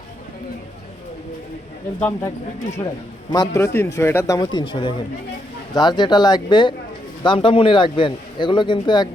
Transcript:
এর দাম থাকবে 300 টাকা। মাত্র 300। এটার দামও 300। দেখেন, যার যেটা লাগবে দামটা মনে রাখবেন। এগুলো কিন্তু এক।